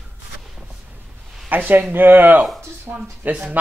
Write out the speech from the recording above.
I said no. Just one. This is